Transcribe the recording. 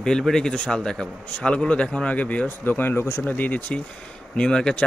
ভেলভেটে কিছু শাল দেখাবো। শালগুলো দেখানোর আগে ভিউয়ার্স দোকানের লোকেশনটা দিয়ে দিচ্ছি। New market.